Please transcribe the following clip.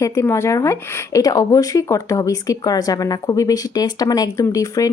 খেতে মজার হয়। এটা অবশ্যই করতে হবে, স্কিপ করা যাবে না। খুবই বেশি টেস্টটা মানে একদম ডিফারেন্ট।